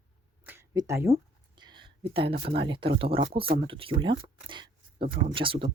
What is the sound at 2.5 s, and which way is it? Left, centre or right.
Speech, right.